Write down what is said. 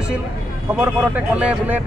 খবৰ কৰোঁতে ক'লে বোলে।